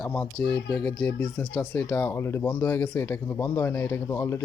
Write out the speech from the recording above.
আমার যে ব্যাগের যে বিজনেসটা আছে এটা অলরেডি বন্ধ হয়ে গেছে। এটা কিন্তু বন্ধ হয় না, এটা কিন্তু অলরেডি।